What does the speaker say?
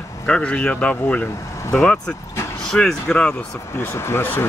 Как же я доволен. 26 градусов пишет машина.